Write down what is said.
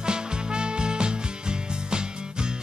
(no speech)